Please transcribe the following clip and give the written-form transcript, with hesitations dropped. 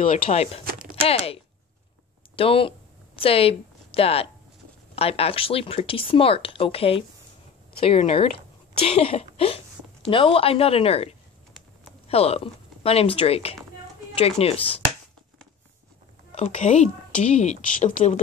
Type. Hey! Don't say that. I'm actually pretty smart, okay? So you're a nerd? No, I'm not a nerd. Hello, my name's Drake. Drake News. Okay, Deej.